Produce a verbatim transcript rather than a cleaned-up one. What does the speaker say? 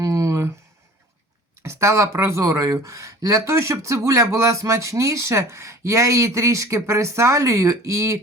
стала прозорою. Для того, щоб цибуля була смачніше, я її трішки присалюю і.